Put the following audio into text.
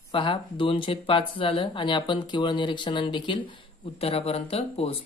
पहा, 2/5 झालं आणि आपण केवळ निरीक्षणाने देखील उत्तरापर्यंत पोहोचलो.